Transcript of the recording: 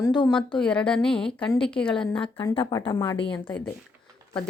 1 ಮತ್ತು 2ನೇ ಖಂಡಿಕೆಗಳನ್ನು ಕಂಠಪಾಠ ಮಾಡಿ ಅಂತ ಇದೆ. ಪದ್ಯ.